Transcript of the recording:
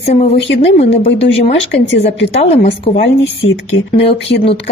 Цими вихідними небайдужі мешканці заплітали маскувальні сітки. Необхідну